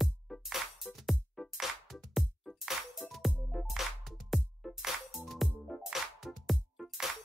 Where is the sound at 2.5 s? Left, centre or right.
Centre.